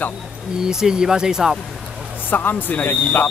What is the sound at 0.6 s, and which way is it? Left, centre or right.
Speech, centre.